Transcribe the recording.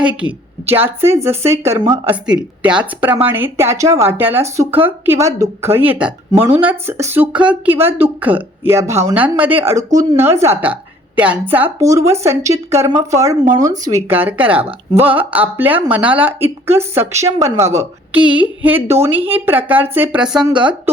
आहे की ज्याचे जसे कर्म असतील त्याचप्रमाणे त्याच्या वाट्याला सुख किंवा दुःख येतात. म्हणूनच सुख किंवा दुःख या भावनांमध्ये अडकून न जाता त्यांचा पूर्वसंचित कर्मफळ म्हणून स्वीकार करावा व आपल्या मनाला इतकं सक्षम बनवावं की हे दोन्हीही प्रकारचे प्रसंग तो.